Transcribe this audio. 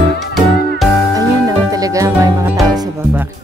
Ayan o, talaga may mga tao sa baba.